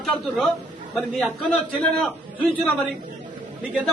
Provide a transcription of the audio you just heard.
మాట్లాడుతుర్రో మరి నీ అక్కనో చెల్లెనో చూపించురా. మరి నీకెంత?